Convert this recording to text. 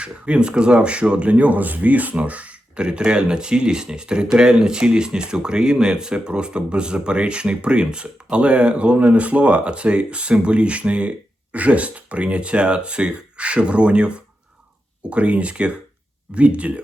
Він сказав, що для нього, звісно ж, територіальна цілісність України – це просто беззаперечний принцип. Але головне не слова, а цей символічний жест прийняття цих шевронів українських відділів.